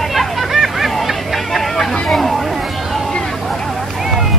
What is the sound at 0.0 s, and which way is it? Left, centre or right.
Hubbub, centre.